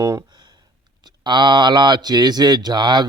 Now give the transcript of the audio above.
అలా చేసే.